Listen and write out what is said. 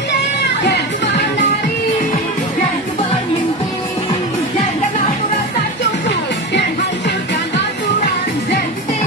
Ku menari, ku bermimpi, karena aku rasa cukup, hancurkan aturan.